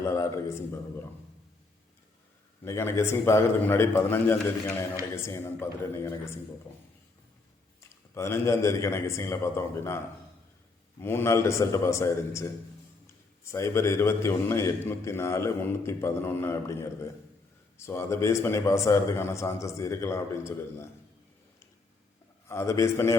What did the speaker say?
Lottery guessing பார்க்க போகிறோம். இன்றைக்கான கெஸிங் பார்க்கறதுக்கு முன்னாடி 15ஆம் தேதிக்கான என்னோடய கெஸிங் என்னென்னு பார்த்துட்டு இன்றைக்கான கெஸிங் பார்ப்போம். 15ஆம் தேதிக்கான கெஸிங்கில் பார்த்தோம் அப்படின்னா 3 நாள் ரிசல்ட்டு பாஸ் ஆகிருந்துச்சு. 021 804 311 அப்படிங்கிறது. ஸோ அதை பேஸ் பண்ணி பாஸ் ஆகிறதுக்கான சான்சஸ் இருக்கலாம் அப்படின்னு சொல்லியிருந்தேன். அதை பேஸ் பண்ணி.